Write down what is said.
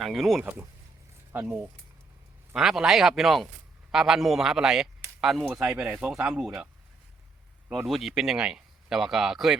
นั่งอยู่นู่นครับ พันหมู มาหาปลาไหลครับพี่น้องพาพันหมูมาหาปลาไหลพันหมูใส่ไปไหนสองสามรูแล้ว รอดูจีเป็นยังไง แต่ว่าก็เคย